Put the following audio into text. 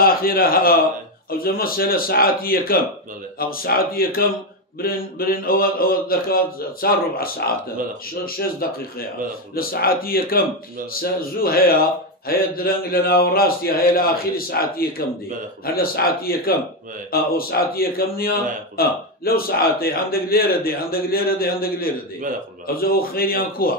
آخرها. ئەو مەسەلە سەعاتی یەکەم، ئەو سەعاتی یەکەم برن ئەوە دەکات 4 ربع سەعاتە، 6 دقیقەیە. لە سەعاتی یەکەم زوو هەیە درەنگ لە ناوەڕاستی هەیە، لە ئاخری سەعاتی یەکەم دێ، هەر لە سەعاتی یەکەم. ئەو سەعاتی یەکەم نییە، لەو سەعاتەی هەندێک لێرە دێ، هەندێک لێرە دێ، هەندێک لێرە دێ. ئەو خێریان کووە.